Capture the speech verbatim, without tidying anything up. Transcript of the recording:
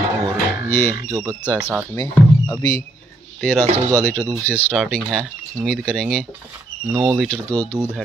और ये जो बच्चा है साथ में, अभी तेरह चौदह लीटर दूध से स्टार्टिंग है। उम्मीद करेंगे नौ लीटर जो दूध है।